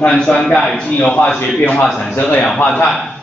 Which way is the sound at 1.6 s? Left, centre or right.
Left.